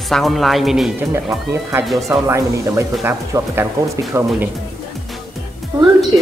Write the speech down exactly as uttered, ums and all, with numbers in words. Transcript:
Soundline Mini។ អញ្ចឹងអ្នកទាំងអស់គ្នាអាចយក Soundline Mini ដើម្បីធ្វើការភ្ជាប់ទៅកាន់កូន speaker មួយនេះ។ Bluetooth.